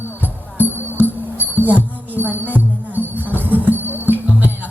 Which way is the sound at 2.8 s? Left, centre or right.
Right.